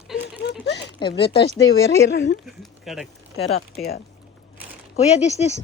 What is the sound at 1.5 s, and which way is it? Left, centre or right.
Speech, left.